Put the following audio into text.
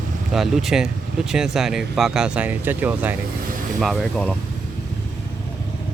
ဒါလူချင်းဆိုင်တွေဘာဂါဆိုင်တွေကြက်ကြော်ဆိုင်တွေဒီမှာပဲအကုန်လုံး။